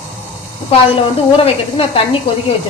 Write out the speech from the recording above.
இப்போ அதில் வந்து ஊற வைக்கிறதுக்கு நான் தண்ணி கொதிக்க வச்சிருக்கேன்.